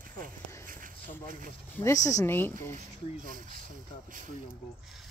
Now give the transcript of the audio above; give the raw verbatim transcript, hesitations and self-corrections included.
Huh. Somebody must have This is neat. Those trees on the same type of tree on both.